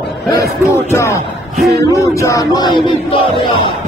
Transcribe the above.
Escucha, sin lucha no hay victoria.